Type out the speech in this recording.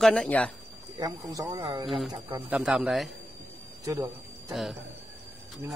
Cân đấy nhỉ? Em không rõ là em chả cân. Tầm tầm đấy. Chưa được. Nhưng mà.